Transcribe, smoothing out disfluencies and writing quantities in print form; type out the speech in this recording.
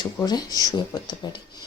করে শুয়ে পড়তে পারি।